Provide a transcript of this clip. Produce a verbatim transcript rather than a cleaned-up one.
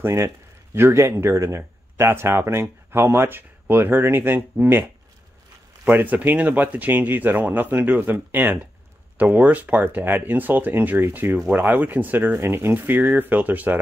Clean it. You're getting dirt in there. That's happening. How much? Will it hurt anything? Meh. But it's a pain in the butt to change these. I don't want nothing to do with them. And the worst part, to add insult to injury to what I would consider an inferior filter setup.